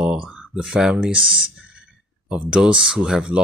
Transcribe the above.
The families of those who have lost.